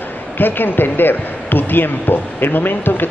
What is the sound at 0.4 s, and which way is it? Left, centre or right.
Speech, left.